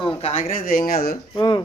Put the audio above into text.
Concrete ఏం కాదు.